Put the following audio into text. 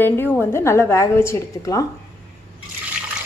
ரெண்டையும் வந்து நல்லா வேக வச்சு எடுத்துக்கலாம்.